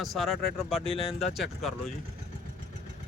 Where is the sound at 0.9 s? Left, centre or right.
Left.